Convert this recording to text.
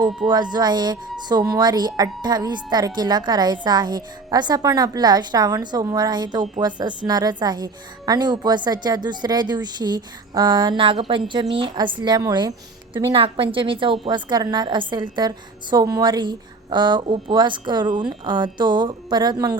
उपवास जो आहे सोमवारी 28 तारखेला करायचा आहे. असा पण आपला श्रावण सोमवार आहे तो उपवास असणारच आहे. आणि उपवासाच्या दुसऱ्या दिवशी नागपंचमी असल्यामुळे तुम्ही नागपंचमीचा उपवास करणार असेल तर सोमवारी उपवास करून तो परत मंगळ.